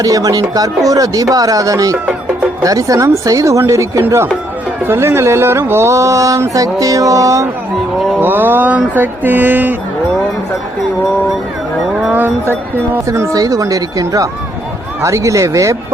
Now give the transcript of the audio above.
மாரியம்மனின் கற்பூர தீபாராதனை தரிசனம் செய்து கொண்டிருக்கின்றோம். சொல்லுங்கள் எல்லோரும், ஓம் சக்தி ஓம், ஓம் சக்தி ஓம் சக்தி ஓம், ஓம் சக்தி ஓம். தரிசனம் செய்து கொண்டிருக்கின்றோம். அருகிலே வேப்ப.